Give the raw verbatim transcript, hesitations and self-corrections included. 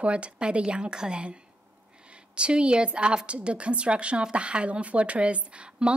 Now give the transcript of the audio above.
By the Yang clan. Two years after the construction of the Hailong Fortress, Meng.